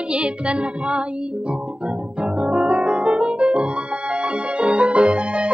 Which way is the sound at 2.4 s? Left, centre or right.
Right.